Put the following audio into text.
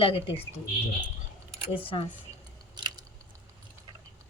লাগে টেস্টি এর শাঁস।